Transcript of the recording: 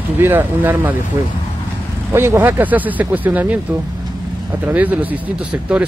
Tuviera un arma de fuego. Hoy en Oaxaca se hace este cuestionamiento a través de los distintos sectores.